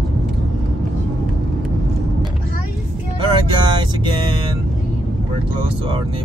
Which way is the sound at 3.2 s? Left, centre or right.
Centre.